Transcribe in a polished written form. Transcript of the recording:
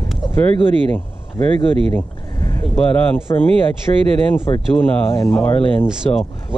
Very good eating. Very good eating. But for me, I traded in for tuna and marlins, so.